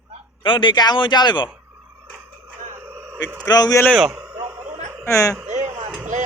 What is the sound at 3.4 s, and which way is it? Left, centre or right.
Speech, left.